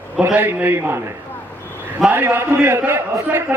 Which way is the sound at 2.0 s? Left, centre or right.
Right.